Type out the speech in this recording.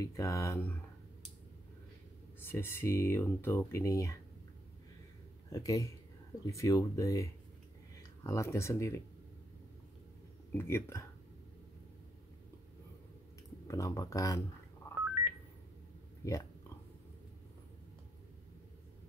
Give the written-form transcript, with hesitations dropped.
Berikan sesi untuk ininya. Oke, review dari alatnya sendiri. Begitu penampakan ya.